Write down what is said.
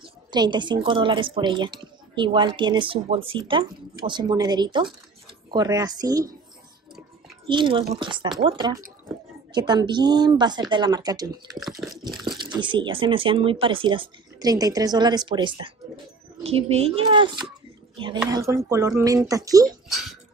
35 dólares por ella. Igual tiene su bolsita o su monederito. Corre así. Y luego aquí está otra que también va a ser de la marca Dune. Y sí, ya se me hacían muy parecidas. 33 dólares por esta. ¡Qué bellas! Y a ver, algo en color menta aquí.